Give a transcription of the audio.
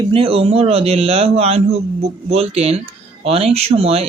ইবনে ওমর রাদিয়াল্লাহু আনহু বলতেন, অনেক সময়।